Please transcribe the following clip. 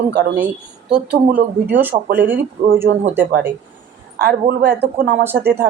কারণ এই তথ্যমূলক ভিডিও সকলেরই প্রয়োজন হতে পারে। আর বলবো, এতক্ষণ আমার সাথে।